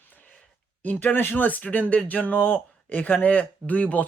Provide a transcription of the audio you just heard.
International স্টুডেন্টদের জন্য এখানে 2 বছর।